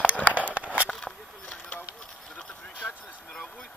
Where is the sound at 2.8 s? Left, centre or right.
Centre.